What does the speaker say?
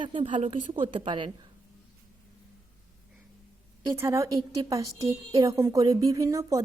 আপনি ভালো কিছু করতে পারেন। এছাড়াও একটি পাঁচটি এরকম করে বিভিন্ন।